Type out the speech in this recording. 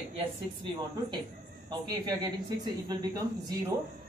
Yes, 6 we want to take. Okay, if you are getting 6, it will become 0.